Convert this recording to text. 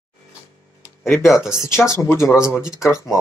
Ребята, сейчас мы будем разводить крахмал.